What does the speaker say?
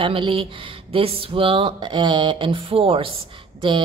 Family. This will enforce the